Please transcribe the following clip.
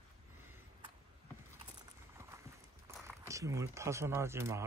김을 파손하지 마.